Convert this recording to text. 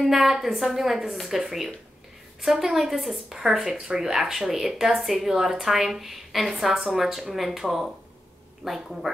In that, then something like this is good for you. Something like this is perfect for you, actually. It does save you a lot of time and it's not so much mental work.